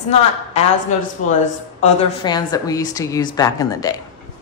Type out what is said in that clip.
It's not as noticeable as other fans that we used to use back in the day.